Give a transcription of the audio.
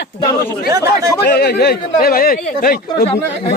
এই, এই, এই, এই ভাই, এই, এই।